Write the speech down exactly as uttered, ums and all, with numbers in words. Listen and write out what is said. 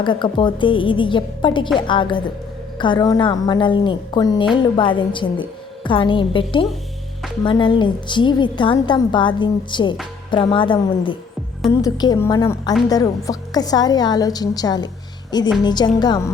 ఆగకపోతే ఇది ఎప్పటికీ ఆగదు. కరోనా మనల్ని కొన్నేళ్ళు బాధించింది. కానీ బెట్టింగ్ మనల్ని జీవితాంతం బాధించే ప్రమాదం ఉంది. అందుకే మనం అందరూ ఒక్కసారి ఆలోచించాలి. ఇది నిజంగా.